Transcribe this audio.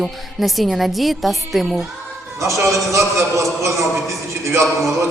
«Насіння надії» та «Стимул». Наша організація була створена у 2009 році.